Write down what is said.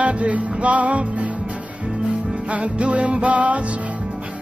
Cloth I do emboss.